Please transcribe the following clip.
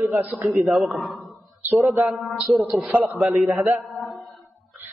Gaasiqin idaa waqab. Suuraddan Suurat Alfalaq baa la yidhaahdaa.